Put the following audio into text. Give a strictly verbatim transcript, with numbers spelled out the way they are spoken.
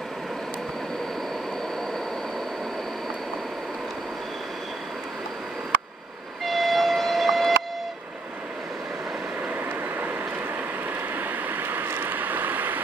(no speech)